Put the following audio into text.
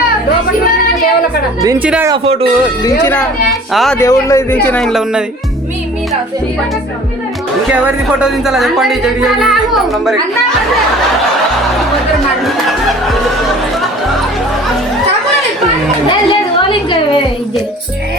దించినాగా photo దించిన, ఆ దేవుళ్ళో దించిన ఇంట్లో ఉన్నది. ఇంకా ఎవరిది ఫోటో దించాలా చెప్పండి జల్దీ జల్దీ. నంబర్. లేదు లేదు, ఓన్లీ ఇంకా ఇది.